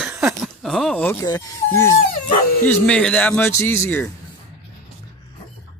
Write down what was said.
Oh, okay. You just made it that much easier.